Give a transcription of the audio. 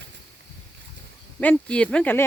แม่นกรีดมันก็แล